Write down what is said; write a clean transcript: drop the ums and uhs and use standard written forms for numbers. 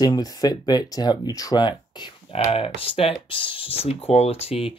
Same with Fitbit to help you track steps, sleep quality.